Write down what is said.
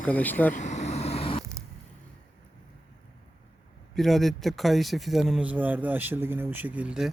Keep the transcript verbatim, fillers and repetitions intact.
Arkadaşlar. Bir adet de kayısı fidanımız vardı. Aşılı yine bu şekilde.